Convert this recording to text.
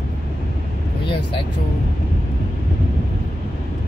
Kuv yawg Xaiv Tsu.